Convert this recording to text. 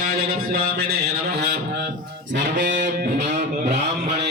స్వామినే నమః. సర్వేభ్యో బ్రాహ్మణే.